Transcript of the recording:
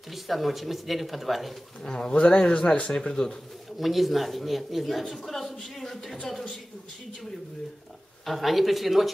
3 часа ночи мы сидели в подвале. Вы заранее уже знали, что они придут? Мы не знали, нет, не знали. Немцы в Красном Селе уже 30 сентября были. Ага, они пришли ночью.